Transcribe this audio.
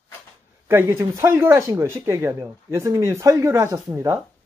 그러니까 이게 지금 설교를 하신 거예요. 쉽게 얘기하면. 예수님이 설교를 하셨습니다.